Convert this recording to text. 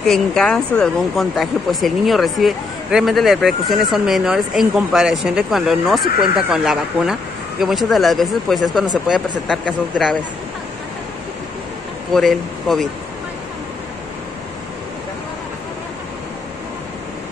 Que en caso de algún contagio, pues el niño recibe, realmente las repercusiones son menores en comparación de cuando no se cuenta con la vacuna, que muchas de las veces pues es cuando se puede presentar casos graves por el COVID.